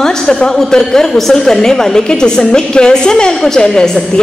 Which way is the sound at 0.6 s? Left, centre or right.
Centre.